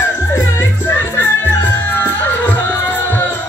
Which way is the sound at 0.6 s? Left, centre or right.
Left.